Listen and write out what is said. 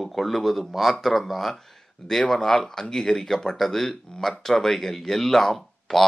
கொள்ளுவது மாத்திரம்தான் தேவனால் அங்கீகரிக்கப்பட்டது. மற்றவைகள் எல்லாம்.